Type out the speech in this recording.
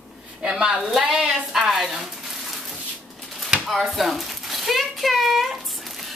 And my last item are some Kit Kats.